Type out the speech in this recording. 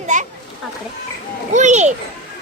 아, 그래? 우리.